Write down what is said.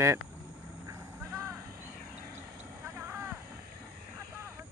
It.